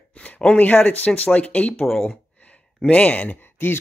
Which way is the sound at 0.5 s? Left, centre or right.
Left.